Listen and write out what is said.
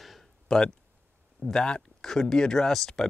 But that could be addressed by